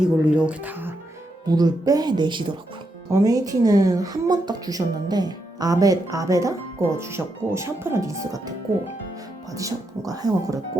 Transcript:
이걸로 이렇게 다 물을 빼내시더라고요. 어메니티는 한 번 딱 주셨는데 아베다 거 주셨고 샴푸랑 린스 같았고 바디 샴푸인가 하여간 그랬고.